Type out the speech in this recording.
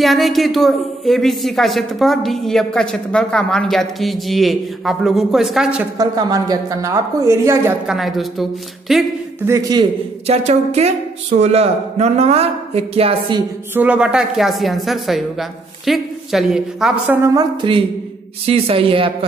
यानी कि तो ABC का क्षेत्रफल DEF का क्षेत्रफल का मान ज्ञात कीजिए। आप लोगों को इसका क्षेत्रफल का मान ज्ञात करना, आपको एरिया ज्ञात करना है दोस्तों। ठीक, तो देखिए 4 चौके 16, 9 9 81, 16/81 आंसर सही होगा। ठीक, चलिए option number 3 C सही है आपका।